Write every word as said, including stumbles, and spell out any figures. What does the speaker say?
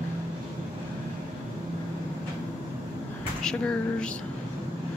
Sugars.